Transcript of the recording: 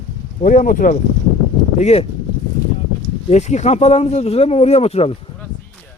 Oraya mı oturalım? Ege. Eski kamp alanımızda oturalım mı, oraya mı oturalım? Burası iyi ya.